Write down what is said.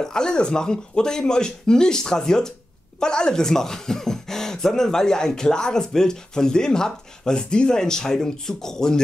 Alle das machen oder eben Euch nicht rasiert, weil alle das machen, sondern weil ihr ein klares Bild von dem habt, was dieser Entscheidung zugrunde